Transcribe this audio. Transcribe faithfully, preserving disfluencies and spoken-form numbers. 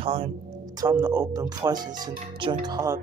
Time, time to open presents and drink hot.